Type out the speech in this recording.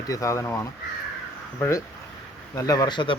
പറ്റിയ സാധനമാണ്. അപ്പോൾ നല്ല വർഷത്തെ.